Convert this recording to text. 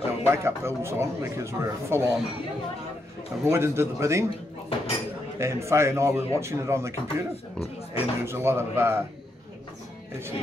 Wake up bells on because we were full on. Royden did the bidding, and Faye and I were watching it on the computer, and there was a lot of actually.